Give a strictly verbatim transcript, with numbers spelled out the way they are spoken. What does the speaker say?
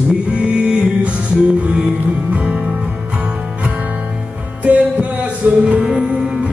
We used to lean, then pass the moon.